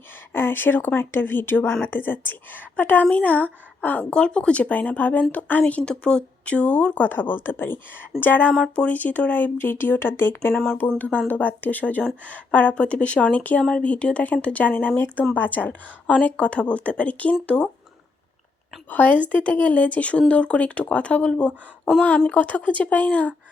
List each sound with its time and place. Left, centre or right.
0.3 s a woman's voice: left
4.1 s a woman's voice: left
5.8 s speech: centre; by 7.8 s left
8.2 s a woman's voice: left
10.7 s a woman's voice: left
18.9 s a woman's voice: left